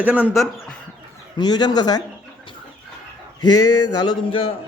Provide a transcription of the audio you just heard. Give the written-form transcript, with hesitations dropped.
त्याच्यानंतर नियोजन कसं आहे, हे झालं तुमच्या.